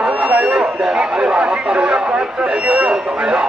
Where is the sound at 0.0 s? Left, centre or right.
Right.